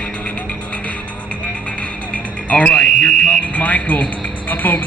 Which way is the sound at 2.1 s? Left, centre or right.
Centre.